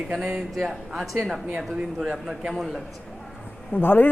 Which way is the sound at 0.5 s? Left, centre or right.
Centre.